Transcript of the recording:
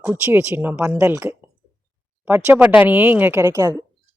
குச்சி வச்சிடணும் பந்தலுக்கு. பச்சை பட்டாணியே இங்கே கிடைக்காது.